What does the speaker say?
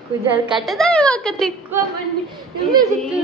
ಕುಜಲ್ ಕಟ್ಟದ ಇವಾಗ ತಿಕ್ಕುವ ಬನ್ನಿ.